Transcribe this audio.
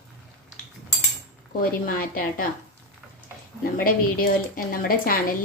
കോരി മാറ്റാം കേട്ടോ. നമ്മുടെ ചാനലിൽ.